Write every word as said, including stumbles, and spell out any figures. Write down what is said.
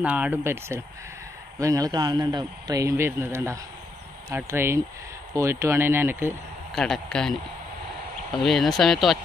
നാടും പരിസരം. അപ്പോൾ നിങ്ങൾ കാണുന്നുണ്ടാവും ട്രെയിൻ വരുന്നത് കണ്ടോ. ആ ട്രെയിൻ പോയിട്ട് വേണം എനിക്ക് കടക്കാൻ. അപ്പോൾ വരുന്ന സമയത്ത്.